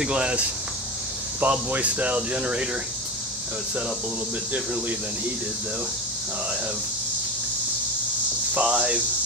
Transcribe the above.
Glass Bob Boice style generator. I would set up a little bit differently than he did though. I have 5